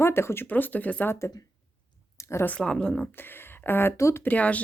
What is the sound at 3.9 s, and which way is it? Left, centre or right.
Speech, left.